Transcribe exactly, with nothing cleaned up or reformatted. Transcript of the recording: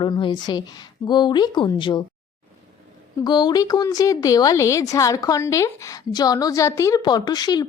হয়েছে গৌরীকুঞ্জ। গৌরীকুঞ্জের দেওয়ালে ঝাড়খণ্ডের জনজাতির পটশিল্প।